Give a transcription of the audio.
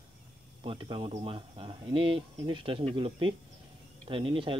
Buat dibangun rumah. Nah, ini sudah seminggu lebih, dan ini saya